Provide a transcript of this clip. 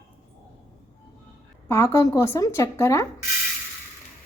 పాకం కోసం చక్కెర.